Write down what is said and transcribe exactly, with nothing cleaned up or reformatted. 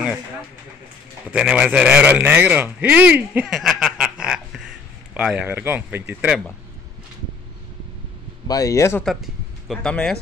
Tiene buen cerebro el negro. Vaya, vergón, veintitrés va. Vaya, y eso, Tati. Contame eso.